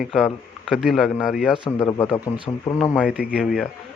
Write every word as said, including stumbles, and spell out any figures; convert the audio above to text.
निकाल कधी लागणार या संदर्भात आपण संपूर्ण माहिती घेऊया.